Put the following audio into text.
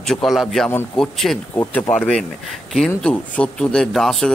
কার্যকলাপ যেমন করছেন করতে পারবেন, কিন্তু শত্রুদের নাশের।